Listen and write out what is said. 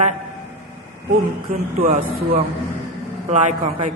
และอุ้มขึ้นตัวช่วงปลายของไข่